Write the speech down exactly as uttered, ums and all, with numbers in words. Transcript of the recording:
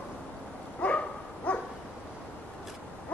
(no speech)